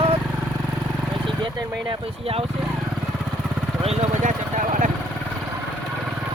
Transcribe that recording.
પછી 2-3 મહિના પછી આવશે. જોઈ લો બધા ચટ્ટાવાળા.